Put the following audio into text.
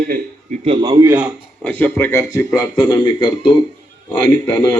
तिथं लावूया, अशा प्रकारची प्रार्थना मी करतो आणि त्यांना.